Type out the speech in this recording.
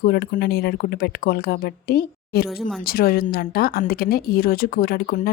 కూరడకుండా నీరడకుండా పెట్టుకోవాలి కాబట్టి ఈరోజు మంచి రోజు ఉందంట. అందుకనే ఈరోజు కూరడకుండా.